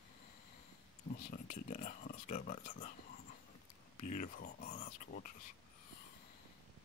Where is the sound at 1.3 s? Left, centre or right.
Centre.